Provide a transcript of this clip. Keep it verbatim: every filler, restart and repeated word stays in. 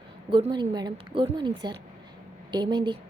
Good morning madam. Good morning sir. ఏమైంది?